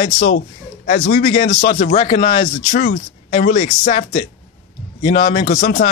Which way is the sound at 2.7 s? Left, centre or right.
Left.